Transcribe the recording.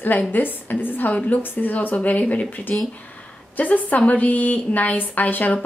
Like this, and this is how it looks. This is also very, very pretty. Just a summery nice eyeshadow.